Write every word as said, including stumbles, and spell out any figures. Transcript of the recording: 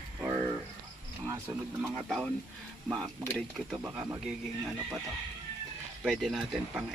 Or mga sunod na mga taon, ma-upgrade ko to, baka magiging ano pa to. Pwede natin pang